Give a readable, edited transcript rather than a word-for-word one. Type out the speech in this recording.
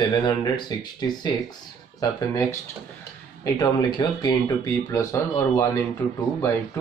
766। ତାପରେ ନେକ୍ସଟ ଏଇ ଟର୍ମ ଲେଖିବା, p into p plus 1 or 1 into 2 by 2।